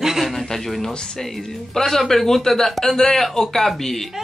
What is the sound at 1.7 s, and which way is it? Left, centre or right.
A man's voice, centre.